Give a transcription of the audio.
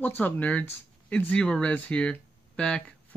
What's up, nerds? It's Zerorez here, back